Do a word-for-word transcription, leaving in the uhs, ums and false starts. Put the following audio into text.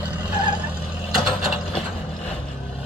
(no speech)